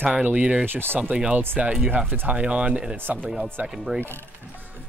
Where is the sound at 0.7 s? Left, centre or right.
Right.